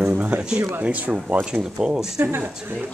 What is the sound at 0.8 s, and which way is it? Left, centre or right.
Speech, right.